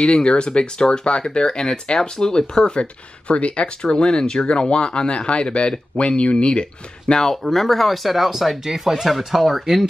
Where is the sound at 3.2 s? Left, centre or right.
Left.